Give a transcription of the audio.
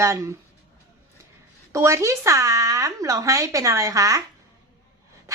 อน ตัวที่ 3 เราให้เป็นอะไรคะ?